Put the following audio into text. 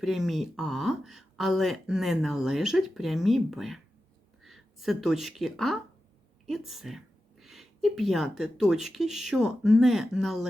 Прямій А, але не належать прямій Б. Це точки А і С. І п'яте: точки, що не належать.